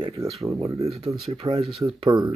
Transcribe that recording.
Yeah, because that's really what it is. It doesn't say prize, it says purrs.